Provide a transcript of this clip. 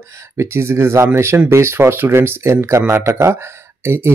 which is examination based for students in Karnataka.